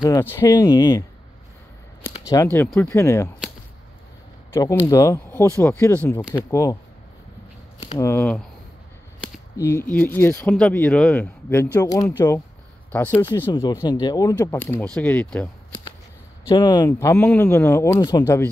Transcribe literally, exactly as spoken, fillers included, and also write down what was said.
그러나 체형이 저한테는 불편해요. 조금 더 호수가 길었으면 좋겠고, 어, 이, 이, 이 손잡이를 왼쪽 오른쪽 다 쓸 수 있으면 좋을 텐데 오른쪽밖에 못 쓰게 돼 있대요. 저는 밥 먹는 거는 오른손잡이.